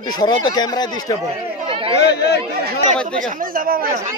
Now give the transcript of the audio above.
সরো তো ক্যামেরায় ডিস্টার্ব।